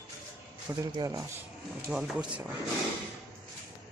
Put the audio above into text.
Hotel Kailash, জল পড়ছে আবার।